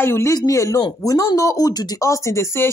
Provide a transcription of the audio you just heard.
You leave me alone. We no know who Judy Austin dey say.